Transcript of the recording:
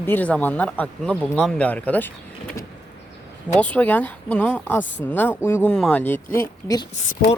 Bir zamanlar aklında bulunan bir arkadaş. Volkswagen bunu aslında uygun maliyetli bir spor